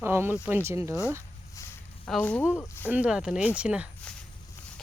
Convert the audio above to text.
ಮುಲ್ಪ ಒಂಜಿ ಉಂಡು ಅವು ಉಂದು ಆತುಂಡು ಎಂಚಿನ.